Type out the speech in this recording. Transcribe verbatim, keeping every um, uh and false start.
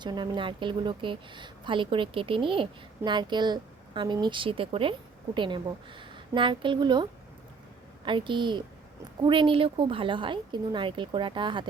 জন্য আমি নারকেলগুলোকে ফালি করে কেটে নিয়ে নারকেল আমি মিক্সিতে করে কুটে নেব। নারকেলগুলো আর কি কুড়ে নিলেও খুব ভালো হয়, কিন্তু নারকেল কোড়াটা হাতে।